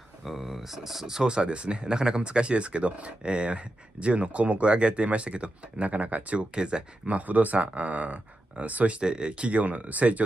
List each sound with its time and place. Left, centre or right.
0.2 s speech: centre
1.2 s speech: right
6.5 s speech: right
7.1 s speech: right
9.0 s speech: right
9.4 s speech: right